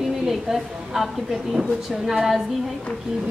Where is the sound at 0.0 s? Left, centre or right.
Centre.